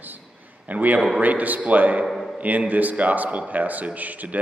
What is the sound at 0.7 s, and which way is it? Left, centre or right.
A man's voice, right.